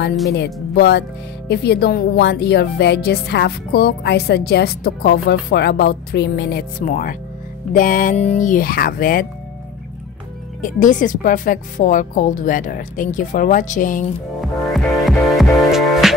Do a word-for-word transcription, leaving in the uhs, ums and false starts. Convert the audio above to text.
Minute. But if you don't want your veggies half cooked, I suggest to cover for about three minutes more. Then you have it. This is perfect for cold weather. Thank you for watching.